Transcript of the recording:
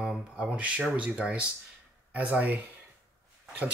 I want to share with you guys as I continue.